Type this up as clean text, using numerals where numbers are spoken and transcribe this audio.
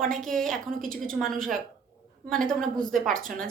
অনেকে এখনও কিছু কিছু মানুষ মানে তোমরা বুঝতে পারছো না।